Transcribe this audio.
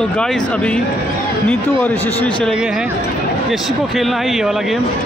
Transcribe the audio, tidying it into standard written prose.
तो गाइस अभी नीतू और यशस्वी चले गए हैं। यशी को खेलना है ये वाला गेम।